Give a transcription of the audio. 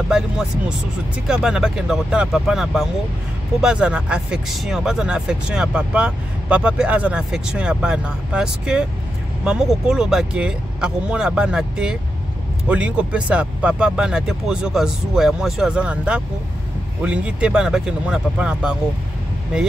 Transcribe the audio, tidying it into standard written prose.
Abali mwasi mosusu, tika bana bakenda kotala papa na bango mpo baza na affection, baza na affection ya papa, papa mpe aza na affection ya bana. Parce que mama kokoloba ke akomona bana te, olingi kopesa papa bana te mpo ozoyoka zuwa ya mwasi oyo aza na ndako, olingi te bana bakende komona papa na bango. Mais.